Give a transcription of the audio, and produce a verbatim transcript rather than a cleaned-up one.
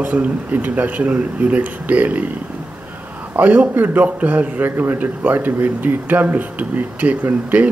International units daily. I hope your doctor has recommended vitamin D tablets to be taken daily.